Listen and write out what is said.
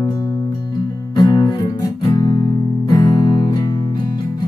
(no speech)